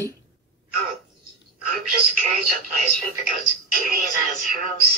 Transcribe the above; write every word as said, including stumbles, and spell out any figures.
Oh, I'm just curious replacement because Kenny's at his house.